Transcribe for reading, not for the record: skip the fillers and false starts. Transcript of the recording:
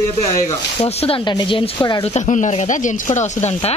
వస్తుందంటండి. Gents కూడా అడుగుతా ఉన్నారు కదా, జెంట్స్ కూడా వస్తుందంట.